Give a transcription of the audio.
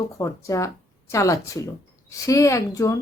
খরচা চালাচ্ছিল। সে একজন।